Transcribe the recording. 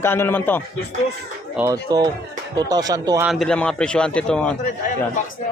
Kano naman to? Oh, 2,200 ang mga presyohan dito. Yan.